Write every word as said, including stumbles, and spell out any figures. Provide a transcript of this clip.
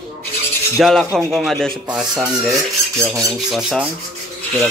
Jalak Hongkong ada sepasang guys, jalak Hongkong sepasang, jalak.